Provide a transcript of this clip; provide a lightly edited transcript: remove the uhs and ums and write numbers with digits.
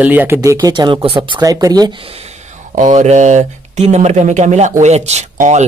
जल्दी जाके देखिए, चैनल को सब्सक्राइब करिए। और 3 नंबर पे हमें क्या मिला, OH, ऑल।